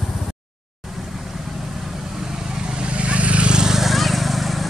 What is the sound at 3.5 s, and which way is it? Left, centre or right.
Vehicle, centre.